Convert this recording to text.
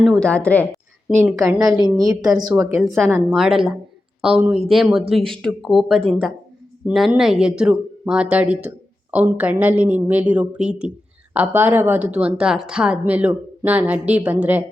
ಅನ್ನುವುದಾದರೆ ನಿನ್ನ ಕಣ್ಣಲ್ಲಿ ನೀರು ತರಿಸುವ ಕೆಲಸ ನಾನು ಮಾಡಲ್ಲ. ಅವನು ಇದೇ ಮೊದಲು ಇಷ್ಟು ಕೋಪದಿಂದ ನನ್ನ ಎದುರು ಮಾತಾಡಿದ್ದು. ಅವನ ಕಣ್ಣಲ್ಲಿ ನಿನ್ನ ಮೇಲಿರೋ ಪ್ರೀತಿ ಅಪಾರವಾದುದು ಅಂತ ಅರ್ಥ ಆದಮೇಲೂ ನಾನು ಅಡ್ಡಿ ಬಂದರೆ.